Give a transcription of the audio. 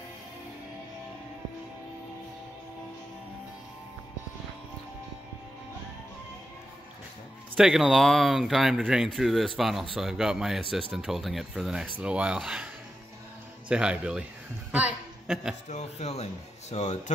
It's taking a long time to drain through this funnel, so I've got my assistant holding it for the next little while. Say hi, Billy. Hi. Still filling. So it took